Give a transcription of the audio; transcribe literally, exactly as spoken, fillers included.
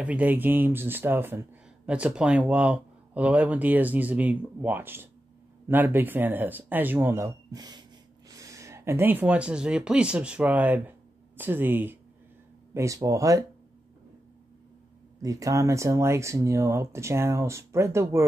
Everyday games and stuff, and Mets are playing well, although Edwin Diaz needs to be watched. Not a big fan of his, as you all know. And thank you for watching this video. Please subscribe to the Baseball Hut. Leave comments and likes, and you'll help the channel spread the word.